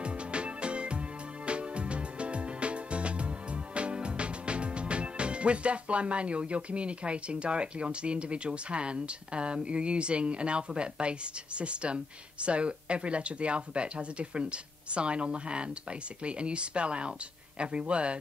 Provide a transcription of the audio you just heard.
With Deafblind Manual, you're communicating directly onto the individual's hand. You're using an alphabet-based system, so every letter of the alphabet has a different sign on the hand, basically, and you spell out every word.